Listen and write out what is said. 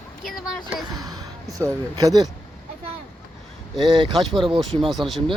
Bir kere bana söylesene. Bir saniye. Kadir. Efendim. Kaç para borçluyum ben sana şimdi?